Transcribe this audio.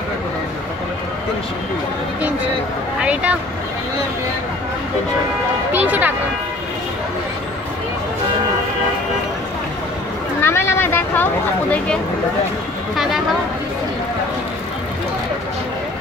300। আর এটা 300 টাকা। নামায় নামায় দেখাও আপুদেরকে। হ্যাঁ দেখাও।